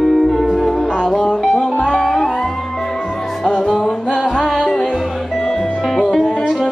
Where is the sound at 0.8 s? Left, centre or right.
Centre.